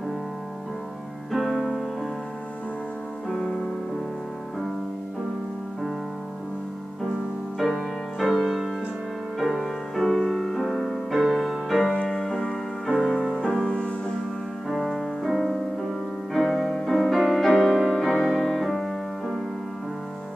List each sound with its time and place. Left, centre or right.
1.3 s music: centre
3.3 s keyboard: centre
7.5 s music: centre
11.9 s music: centre
14.7 s music: centre